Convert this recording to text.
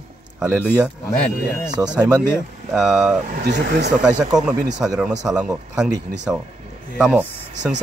Hallelujah. Amen. So saimandi, Jisu Khristo kaisa kokno bini sagrirokno salango, thangdi hinwi sao. Tamo, swngchar.